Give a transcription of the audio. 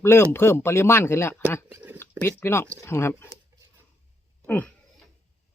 เริ่มเพิ่มปริมาณขึ้นแล้วฮะ ปิดพี่น้องนะครับ